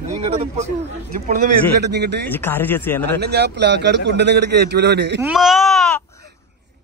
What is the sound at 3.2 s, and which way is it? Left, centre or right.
A man's voice, right.